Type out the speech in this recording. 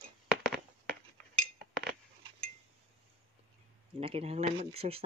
Di na kinahanglan mag-exercise.